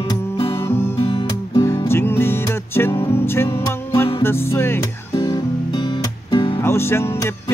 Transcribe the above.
经历了千千万万的水，好像也。